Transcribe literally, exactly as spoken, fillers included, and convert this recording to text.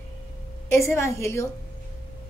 Ese evangelio.